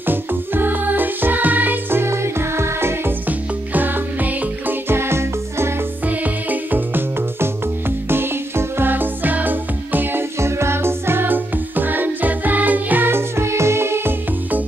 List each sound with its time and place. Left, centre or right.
0.0 s music: right
3.3 s music: right
4.8 s music: right
6.0 s music: right
10.4 s music: right